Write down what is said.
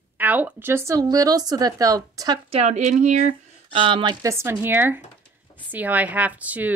out just a little so that they'll tuck down in here, like this one here. See how I have to